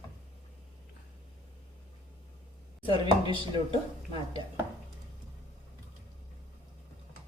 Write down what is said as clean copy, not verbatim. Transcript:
Serving ഡിഷിലോട്ട് മാറ്റാം.